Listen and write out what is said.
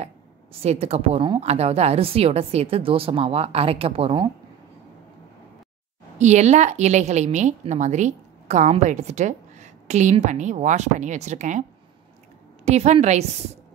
சேர்த்துக்க போகிறோம். அதாவது அரிசியோடு சேர்த்து தோசை மாவாக அரைக்க போகிறோம். எல்லா இலைகளையுமே இந்த மாதிரி காம்பை எடுத்துகிட்டு க்ளீன் பண்ணி வாஷ் பண்ணி வச்சுருக்கேன். Tiffin rice.